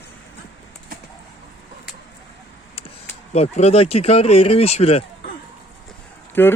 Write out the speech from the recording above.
Bak buradaki kar erimiş bile.